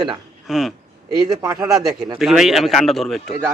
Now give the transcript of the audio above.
না। এই যে পাঁঠাটা দেখেন, দেখি ভাই, আমি কানটা ধরবো একটু।